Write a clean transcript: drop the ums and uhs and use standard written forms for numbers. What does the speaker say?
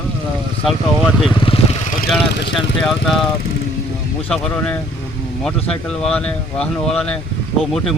ચાલતા હોવાથી બગદાણા દર્શનથી આવતા મુસાફરોને, મોટરસાઇકલવાળાને, વાહનોવાળાને બહુ મોટી.